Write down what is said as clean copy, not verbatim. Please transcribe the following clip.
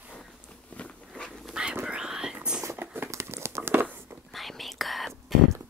I brought my makeup.